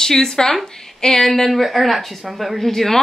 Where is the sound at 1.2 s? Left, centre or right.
Centre.